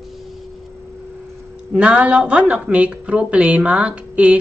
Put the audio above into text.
Nála vannak még problémák, és